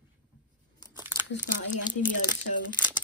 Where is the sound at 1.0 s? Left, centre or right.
Centre.